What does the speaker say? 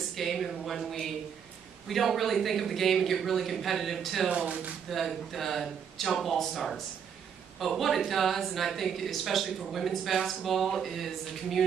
Game, and when we don't really think of the game and get really competitive till the jump ball starts. But what it does, and I think especially for women's basketball, is the community.